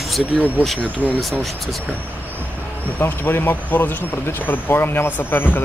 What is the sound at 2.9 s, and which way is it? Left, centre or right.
Speech, left.